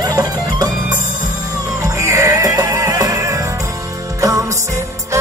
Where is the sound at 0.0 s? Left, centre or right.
Right.